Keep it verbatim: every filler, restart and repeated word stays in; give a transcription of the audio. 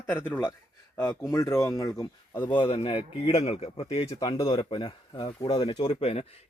തരത്തിലുള്ള ആ, കുമിൾ രോഗങ്ങൾക്കും അതുപോലെ തന്നെ കീടങ്ങൾക്ക്, പ്രത്യേകിച്ച് തണ്ട് തുരപ്പന്, ആ, കൂടാതെ തന്നെ ചൊറിപ്പേന്.